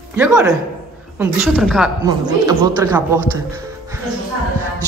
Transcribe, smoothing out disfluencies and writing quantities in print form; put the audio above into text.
E agora? Mano, deixa eu trancar. Mano, eu vou trancar a porta.